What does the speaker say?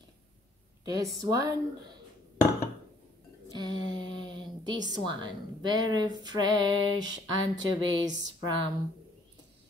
This one and this one, very fresh anchovies from.